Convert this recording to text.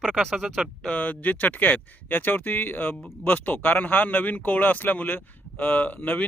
प्रकाशाचं जे चटके आहेत याच्यावरती बसतो, कारण हा नवीन कोवळा असल्यामुळे नवीन.